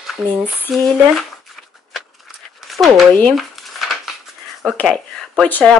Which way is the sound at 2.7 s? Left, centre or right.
Centre.